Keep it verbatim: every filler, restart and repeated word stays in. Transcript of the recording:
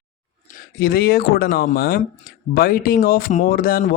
இதையே கூட நாம் biting of more than.